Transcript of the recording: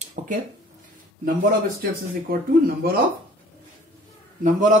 Okay, number of steps is equal to number of